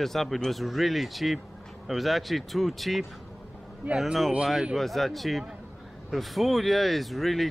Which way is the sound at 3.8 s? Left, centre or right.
Right.